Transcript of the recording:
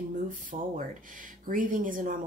Move forward. Grieving is a normal